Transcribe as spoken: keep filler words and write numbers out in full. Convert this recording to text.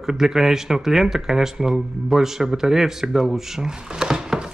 Для конечного клиента, конечно, большая батарея всегда лучше.